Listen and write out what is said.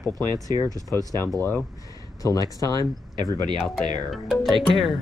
Plants here, just post down below. Till next time, everybody out there, take care.